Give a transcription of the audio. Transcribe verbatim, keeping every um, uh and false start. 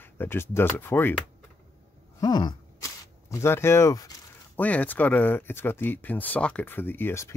That just does it for you. Hmm. Does that have... Oh yeah, it's got a, it's got the eight pin socket for the E S P.